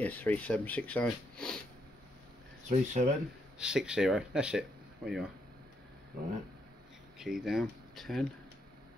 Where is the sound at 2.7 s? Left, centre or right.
Right.